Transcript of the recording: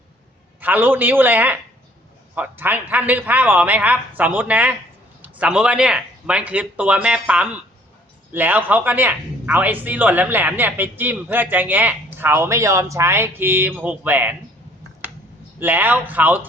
ทะลุนิ้วเลยฮะ ท่านนึกภาพออกไหมครับ สมมุตินะ สมมุติว่าเนี่ยมันคือตัวแม่ปั๊ม แล้วเขาก็เนี่ยเอาไอ้ซีโหลดแหลมๆเนี่ยไปจิ้มเพื่อจะแงะ เขาไม่ยอมใช้ครีมหุบแหวน แล้วเขา